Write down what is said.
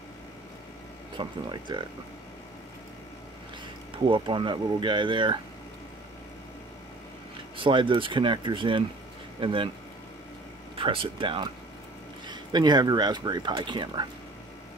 Something like that. Pull up on that little guy there. Slide those connectors in and then press it down. Then you have your Raspberry Pi camera.